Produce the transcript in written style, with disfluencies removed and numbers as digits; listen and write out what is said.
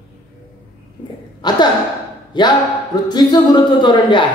आता या पृथ्वीचं गुरुत्व त्वरण जे आहे.